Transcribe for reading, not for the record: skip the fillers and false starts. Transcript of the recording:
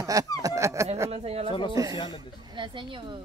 Eso me enseñó la Solo sociales. La seño.